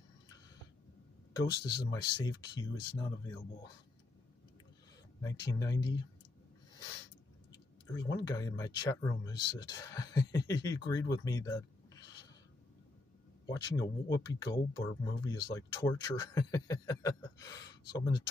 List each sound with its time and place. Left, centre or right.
1.3 s speech: centre
5.2 s speech: centre
7.5 s speech: centre
13.5 s speech: centre